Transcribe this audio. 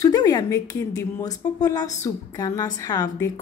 Today we are making the most popular soup Ghanaians have. They